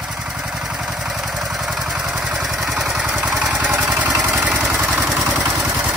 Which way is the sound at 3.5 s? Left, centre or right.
Centre.